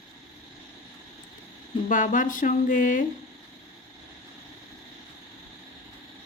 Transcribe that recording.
বাবার সঙ্গে।